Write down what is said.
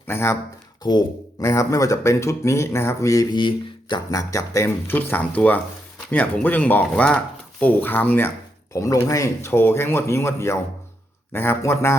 นะครับ ถูกนะครับไม่ว่าจะเป็นชุดนี้นะครับ VIP จัดหนักจัดเต็มชุด 3 ตัวเนี่ยผมก็ยังบอกว่าปู่คำเนี่ยผมลงให้โชว์แค่งวดนี้งวดเดียว นะครับงวดหน้า